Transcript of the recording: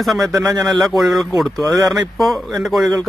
സമയത്ത് തന്നെ ഞാൻ എല്ലാ കോഴികൾക്കും കൊടുത്തു. അത് കാരണം ഇപ്പോൾ എന്റെ കോഴികൾക്ക്